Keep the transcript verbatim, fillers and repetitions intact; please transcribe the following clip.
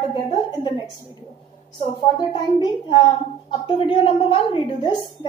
Together in the next video. So for the time being, uh, up to video number one, we do this.